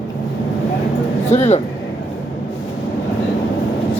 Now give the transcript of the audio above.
Surilan.